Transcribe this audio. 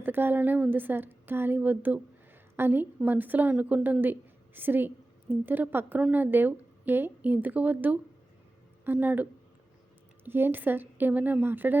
బ్రతకాలనే ఉంది సార్, కానీ వద్దు అని మనసులో అనుకుంటుంది శ్రీ. ఇంతలో పక్కనున్న దేవ్, ఏ ఎందుకు వద్దు అన్నాడు. ఏంటి సార్ ఏమైనా మాట్లాడారా?